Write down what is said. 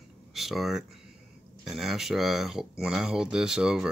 Start, and after when I hold this over,